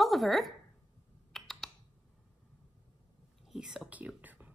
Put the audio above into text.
Oliver. He's so cute.